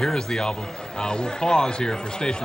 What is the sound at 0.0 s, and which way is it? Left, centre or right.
Speech, centre.